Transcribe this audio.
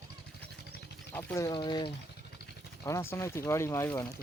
આપણે હવે ઘણા સમયથી વાડીમાં આવ્યા નથી.